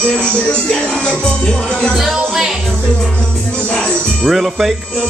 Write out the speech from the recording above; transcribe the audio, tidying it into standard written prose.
Lil Wayne. Real or fake?